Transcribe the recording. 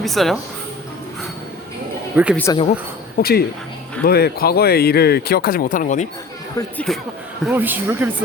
비싸냐? 왜 이렇게 비싸냐고? 혹시 너의 과거의 일을 기억하지 못하는 거니? 어이씨, 왜 이렇게 비싸?